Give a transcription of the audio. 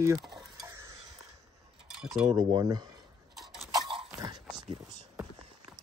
That's an older one. God, mosquitoes.